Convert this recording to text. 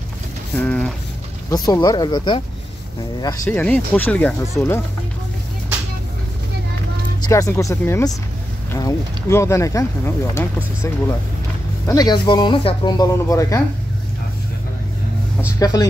Risollar albatta yaxshi, ya'ni qo'shilgan risoli. Ichkarisini ko'rsatmaymiz. U yoqdan ekan, mana u yoqdan ko'rsatsak bo'ladi. Mana gaz baloni, kapron baloni bor ekan. Ashka qilingan.